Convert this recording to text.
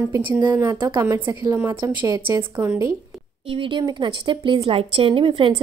అనిపించిందో నాతో కమెంట్ సెక్షన్లో మాత్రం షేర్ చేసుకోండి. ఈ వీడియో మీకు నచ్చితే ప్లీజ్ లైక్ చేయండి. మీ ఫ్రెండ్స్.